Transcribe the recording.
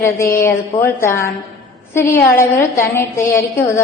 அதுபோல்தான் சிறிய அளவில் தண்ணீர் தயாரிக்க.